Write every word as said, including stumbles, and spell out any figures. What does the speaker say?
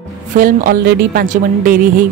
Film already ପାଞ୍ଚ minute ଡେରି ହେଇ।